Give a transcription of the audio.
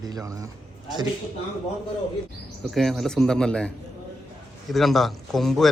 രീതിയിലാണ്. ശരി, ഓക്കെ, നല്ല സുന്ദരനല്ലേ? ഇത് കണ്ട കൊമ്പ്.